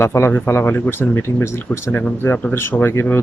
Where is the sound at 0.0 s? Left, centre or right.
Left.